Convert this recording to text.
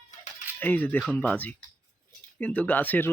এই যে দেখুন বাজি, কিন্তু গাছের।